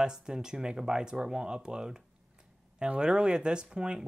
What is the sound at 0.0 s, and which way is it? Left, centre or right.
Speech, centre.